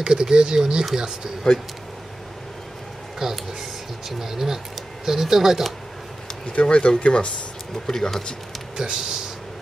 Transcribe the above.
受けてゲージを2増やすというカードです。1枚2枚。じゃあ2点ファイター。 2点ファイター受けます。残りが8。よし。